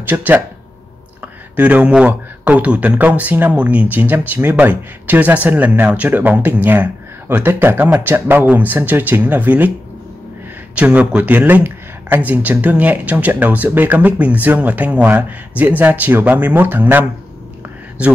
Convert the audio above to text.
Trước trận. Từ đầu mùa, cầu thủ tấn công sinh năm 1997 chưa ra sân lần nào cho đội bóng tỉnh nhà, ở tất cả các mặt trận bao gồm sân chơi chính là V-League. Trường hợp của Tiến Linh, anh dính chấn thương nhẹ trong trận đấu giữa Becamex Bình Dương và Thanh Hóa diễn ra chiều 31 tháng 5. Dù